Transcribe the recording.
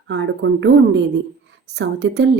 ఆడుకుంటూ ఉండేది. సవతి తల్లి.